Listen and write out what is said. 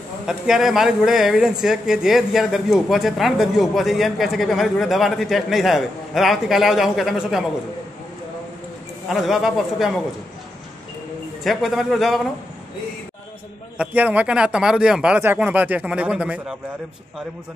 અત્યારે મારી જોડે એવિડન્સ છે કે જે અત્યારે દર્દીઓ ઊભા છે, 3 દર્દીઓ ઊભા છે, એ એમ કહે છે કે ભાઈ મારી જોડે દવા નથી, ટેસ્ટ નહીં થાય, હવે આવતીકાલે આવજો. હું કે તમે શું કહેવા માગો છો? આનો જવાબ આપો, શું કહેવા માગો છો? છે કોઈ તમારી જોડે જવાબ આપવાનો? અત્યારે હું કને આ તમારો જે સંભાળે છે, આ કોણ સંભાળે ટેસ્ટ? મને કોણ તમે? આપણે આરએમઓ.